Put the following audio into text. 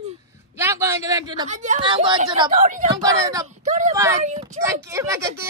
Yeah, I'm going to the. I'm going to the. Go to the bar, you If I can get.